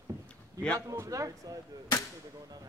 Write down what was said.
You got them over there? Right side, they said they're going down.